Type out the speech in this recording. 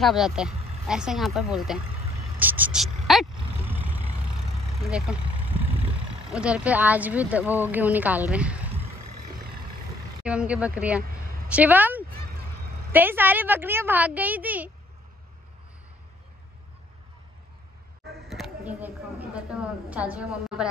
खराब हो जाता है, ऐसा यहाँ पर बोलते हैं। हट। ये देखो उधर पे आज भी वो गेहूँ निकाल रहे हैं। शिवम की बकरियाँ, शिवम तेरी सारी बकरियाँ भाग गई थी। ये देखो इधर तो चाची और मम्मी।